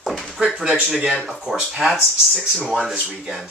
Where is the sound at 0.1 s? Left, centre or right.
Centre.